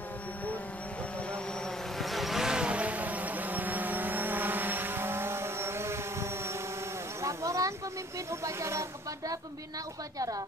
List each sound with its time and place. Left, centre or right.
2.0 s vehicle: centre; by 6.5 s right
7.2 s a sound: right
8.3 s speech: right
10.1 s a woman's voice: right